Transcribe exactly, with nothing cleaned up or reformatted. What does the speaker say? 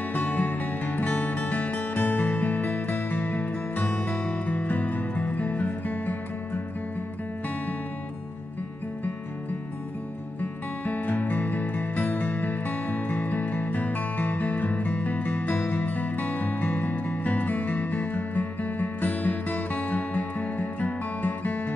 (no speech)